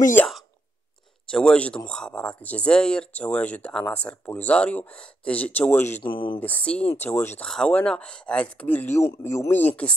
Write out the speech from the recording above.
تواجد مخابرات الجزائر، تواجد عناصر بوليزاريو، تواجد مندسين، تواجد خونة، عدد كبير اليوم يوميا.